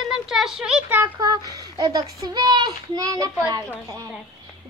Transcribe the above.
Jednu čašu i tako dok sve ne napravite.